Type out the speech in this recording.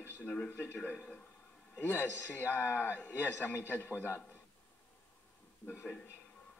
In a refrigerator? Yes, I'm in charge for that. The fridge.